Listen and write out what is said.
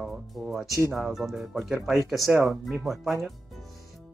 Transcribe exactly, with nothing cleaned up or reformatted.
o a China, o donde cualquier país que sea, o mismo España.